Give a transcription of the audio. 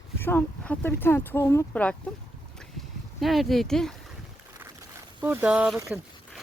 Şu an hatta bir tane tohumluk bıraktım. Neredeydi? Burada bakın.